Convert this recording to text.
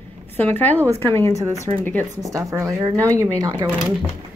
So Mikyla was coming into this room to get some stuff earlier. No, you may not go in.